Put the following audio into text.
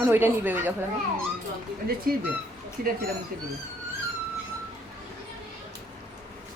ওইটা নিবে, ওই দেখো দেখো। ওই যে ছিঁড়বে, ছিঁড়ে ছিঁড়ে মুখে দিবে।